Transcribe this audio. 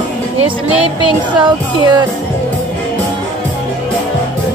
He's sleeping so cute.